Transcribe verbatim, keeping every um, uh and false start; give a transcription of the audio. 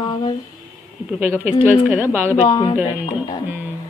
బాగా ఇప్పుడు పైగా ఫెస్టివల్స్ కదా, బాగా పెట్టుకుంటారు అంతా. పెట్టుకుంటారు. ఉమ్.